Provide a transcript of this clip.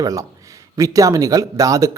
വെള്ളം. വിറ്റാമിനുകൾ, ധാതുക്കൾ.